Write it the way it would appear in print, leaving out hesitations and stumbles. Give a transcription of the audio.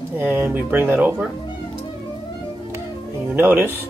And we bring that over. And you notice